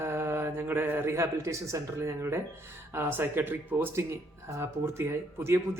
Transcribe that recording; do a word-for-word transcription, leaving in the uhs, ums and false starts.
ഞങ്ങളുടെ റീഹാബിലിറ്റേഷൻ സെൻറ്ററിൽ ഞങ്ങളുടെ സൈക്കാട്രിക് പോസ്റ്റിംഗ് പൂർത്തിയായി. പുതിയ പുതിയ.